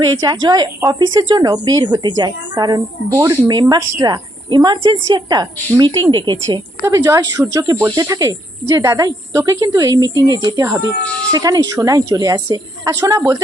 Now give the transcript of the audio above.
হয়ে যায়। জয় অফিসের জন্য বের হতে যায়, কারণ বোর্ড মেম্বার্সরা ইমার্জেন্সি একটা মিটিং ডেকেছে। তবে জয় সূর্যকে বলতে থাকে যে দাদাই, তোকে কিন্তু এই মিটিংয়ে যেতে হবে। সেখানে সোনাই চলে আসে আর সোনা বলতে